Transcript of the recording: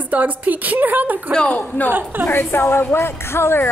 Dog's peeking around the corner. No, no. All right, Bella, what color